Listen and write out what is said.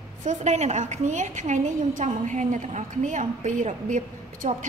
សួស្តីអ្នកទាំងអស់គ្នាថ្ងៃនេះខ្ញុំចង់បង្ហាញអ្នកទាំងអស់គ្នាអំពីរបៀបភ្ជាប់។